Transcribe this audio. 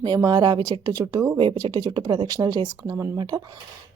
మేము ఆ రావి చెట్టు చుట్టూ, వేప చెట్టు చుట్టూ ప్రదక్షిణలు చేసుకున్నాం అనమాట.